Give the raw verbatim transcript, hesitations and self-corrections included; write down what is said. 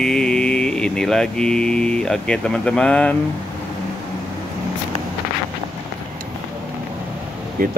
Ini lagi. Oke teman-teman. Kita